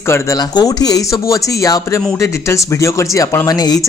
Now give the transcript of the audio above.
କରିଦେଲା। କୋଉଠି ଏଇ ସବୁ ଅଛି, ୟା ଉପରେ ମୁଁ ଗୋଟେ ଡିଟେଲ୍ସ ଭିଡ଼ିଓ କରିଛି, ଆପଣମାନେ ଏଇ।